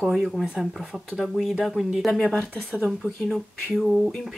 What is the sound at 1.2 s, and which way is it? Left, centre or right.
Speech, centre.